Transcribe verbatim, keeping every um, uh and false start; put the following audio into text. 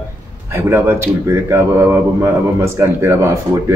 Hayi, kulabaculi phela abamaskandi phela abangafika.